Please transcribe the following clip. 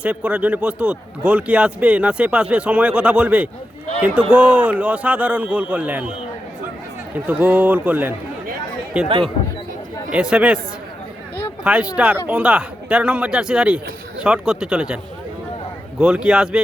Save করার জন্য প্রস্তুত। গোল কি আসবে না সেভ আসবে, সময়ে কথা বলবে। কিন্তু গোল, অসাধারণ গোল করলেন, কিন্তু গোল করলেন। কিন্তু SMS 5 star Onda 13 নম্বর জার্সিধারী শট করতে চলেছেন। গোল কি আসবে?